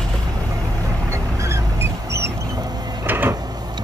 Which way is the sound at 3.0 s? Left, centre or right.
Right.